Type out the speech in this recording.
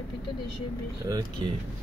Plutôt des GB. Ok.